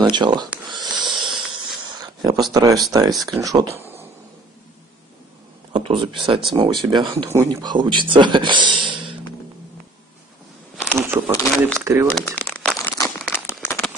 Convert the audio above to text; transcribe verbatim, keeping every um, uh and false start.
Начала. Я постараюсь ставить скриншот, а то записать самого себя, думаю, не получится. Ну что, погнали вскрывать.